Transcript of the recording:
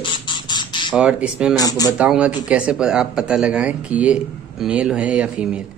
और इसमें मैं आपको बताऊंगा कि कैसे आप पता लगाएं कि ये मेल है या फीमेल।